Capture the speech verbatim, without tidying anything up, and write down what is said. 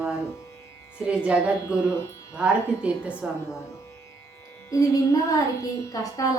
వారు శ్రీ జగద్గురు భారతి తీర్థస్వామి వారు. ఇది విన్నవారికి కష్టాల.